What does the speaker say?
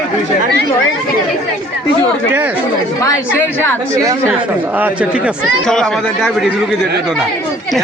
ভাই, সেই স্বাদ, সেই স্বাদ। আচ্ছা, ঠিক আছে। আমাদের ডায়াবেটিস রোগীদের জন্য না।